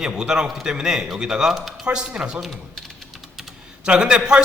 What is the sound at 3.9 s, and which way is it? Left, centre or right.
Speech, centre.